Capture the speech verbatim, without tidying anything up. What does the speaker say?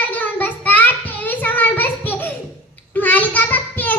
घेऊन बसतात, टीव्ही समोर बसते, मालिका बघते.